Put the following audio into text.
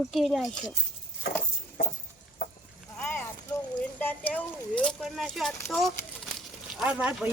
તૂટી નાખ્યો. ભાઈ, આટલો ઓરેંડા તેવું એવું કરી નાખ્યો આજ તો. આ મારા ભાઈ.